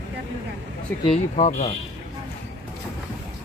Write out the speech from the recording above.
ꯁꯤ ꯀꯦꯖꯤ ꯐꯥꯕ꯭ꯔꯥ?